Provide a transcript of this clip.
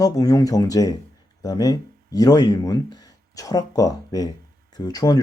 산업응용경제, 그다음에 일어일문, 철학과, 네, 그 추원.